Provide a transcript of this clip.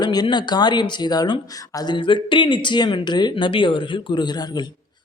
என்ன காரியம் செய்தாலும் அதில் வெற்றி நிச்சயம் என்று நபி அவர்கள் கூறுகிறார்கள்.